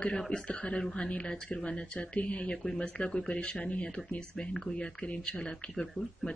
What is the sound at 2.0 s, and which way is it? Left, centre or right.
Speech, left.